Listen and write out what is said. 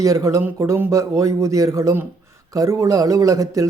ஊழியர்களும் குடும்ப ஓய்வூதியர்களும் கருவூல அலுவலகத்தில்.